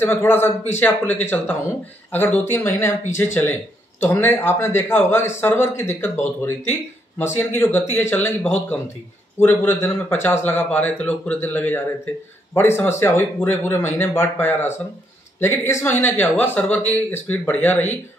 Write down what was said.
मैं थोड़ा सा पीछे आपको लेके चलता हूँ। अगर 2-3 महीने हम पीछे चलें तो आपने देखा होगा कि सर्वर की दिक्कत बहुत हो रही थी। मशीन की जो गति है चलने की बहुत कम थी। पूरे पूरे दिन में 50 लगा पा रहे थे लोग, पूरे दिन लगे जा रहे थे। बड़ी समस्या हुई, पूरे पूरे महीने में बांट पाया राशन। लेकिन इस महीने क्या हुआ, सर्वर की स्पीड बढ़िया रही।